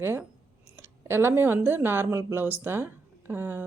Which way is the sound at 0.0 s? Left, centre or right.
Right.